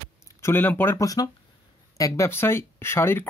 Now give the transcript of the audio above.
চলে এলাম পরের প্রশ্ন। এক ব্যবসায়ী শাড়ির